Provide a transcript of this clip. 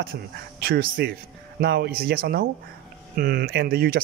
Button to save. Now it's yes or no, and you just.